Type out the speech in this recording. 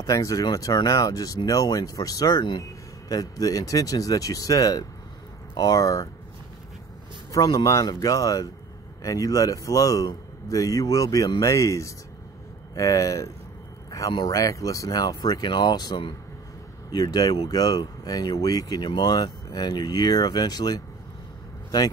things are going to turn out, just knowing for certain that the intentions that you set are from the mind of God and you let it flow, that you will be amazed at how miraculous and how freaking awesome your day will go, and your week and your month and your year eventually. Thank